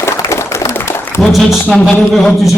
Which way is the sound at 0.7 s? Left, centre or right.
Left.